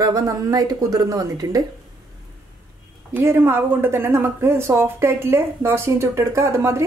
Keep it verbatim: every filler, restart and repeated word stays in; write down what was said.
റവ നന്നായിട്ട് കുതിർന്ന് വന്നിട്ടുണ്ട്. ഈ ഒരു മാവ് കൊണ്ട് തന്നെ നമുക്ക് സോഫ്റ്റ് ആയിട്ടുള്ള ദോശയും ചുട്ടെടുക്കാം, അതുമാതിരി.